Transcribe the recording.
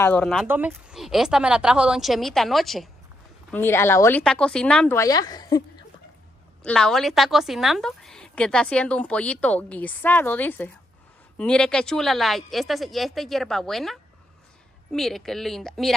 Adornándome. Esta me la trajo don Chemita anoche. Mira, la Oli está cocinando allá. La Oli está cocinando, que está haciendo un pollito guisado, dice. Mire qué chula esta es hierbabuena. Mire qué linda. Mira.